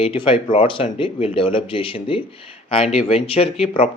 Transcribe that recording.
85 plots అండి వీళ్ళు develop చేసింది. అండ్ ఈ వెంచర్కి.